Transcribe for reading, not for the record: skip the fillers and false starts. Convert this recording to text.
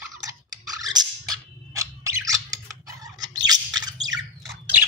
(no speech)